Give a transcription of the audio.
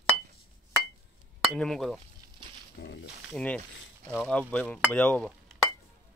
इन्ने मुंह करो। इन्ने, हाँ, अब बजाओ अब।